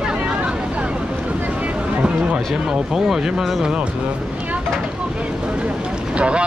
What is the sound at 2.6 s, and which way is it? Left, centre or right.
Speech, centre.